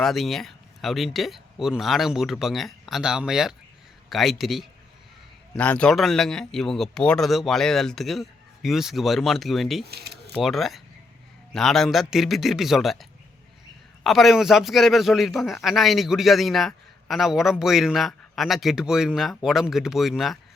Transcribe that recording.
வராதிங்க அப்படின்ட்டு ஒரு நாடகம் போட்டிருப்பாங்க அந்த அம்மையார் காயத்ரி. நான் சொல்கிறேன் இல்லைங்க, இவங்க போடுறது வலைதளத்துக்கு வியூஸுக்கு வருமானத்துக்கு வேண்டி போடுற நாடகம் தான். திருப்பி திருப்பி சொல்கிறேன். அப்புறம் இவங்க சப்ஸ்கிரைபர் சொல்லியிருப்பாங்க, அண்ணா இன்னைக்கு குடிக்காதீங்கண்ணா, அண்ணா உடம்பு போயிருங்கண்ணா, அண்ணா கெட்டு போயிருங்கண்ணா, உடம்பு கெட்டு போயிருங்கண்ணா.